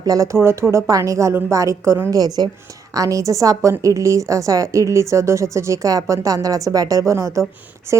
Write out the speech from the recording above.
आपल्याला थोडं थोडं पाणी घालून बारीक करून घ्यायचे आणि जसं आपण इडलीचं, डोशाचं जे काय आपण तांदळाचं बॅटर बनवतो, सेम.